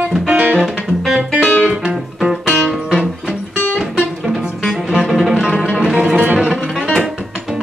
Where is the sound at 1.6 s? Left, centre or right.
Centre.